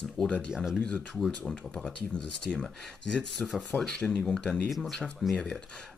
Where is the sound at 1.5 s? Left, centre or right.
Centre.